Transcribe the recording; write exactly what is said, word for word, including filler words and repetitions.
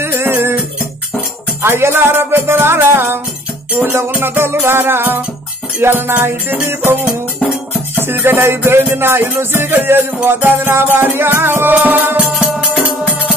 అయ్యలారా పెద్దలారా, ఊళ్ళో ఉన్న తల్లులారా, ఇలా నా ఇంటి దీపము చీకటైపోయింది, నా ఇల్లు చీకటి చేసి పోతాది నా భార్య.